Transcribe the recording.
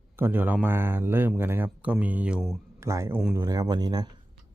ก็เดี๋ยวเรามาเริ่มกันนะครับ ก็มีอยู่หลายองค์อยู่นะครับวันนี้นะ